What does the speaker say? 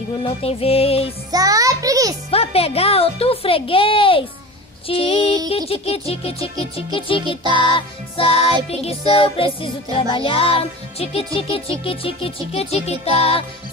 Não tem vez. Sai, preguiça! Vai pegar outro freguês. Tique, tique, tique, tique, tique, tique, tá. Sai, preguiça, eu preciso trabalhar. Tique, tique, tique, tique, tique, tique, tá.